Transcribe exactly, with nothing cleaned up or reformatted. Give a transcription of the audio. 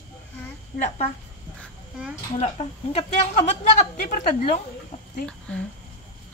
Ha? Wala pa. Ha? Wala pa. Ang kapti ang kamot na, kapti, partadlong. Kapti. Hmm.